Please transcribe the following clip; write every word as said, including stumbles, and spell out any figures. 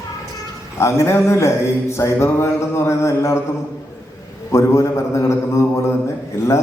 അങ്ങനെയൊന്നുമില്ല. ഈ cyber world എന്ന് പറയുന്നത് എല്ലായിടത്തും ഒരുപോലെ പരന്നു കിടക്കുന്നത് പോലെ തന്നെ എല്ലാ.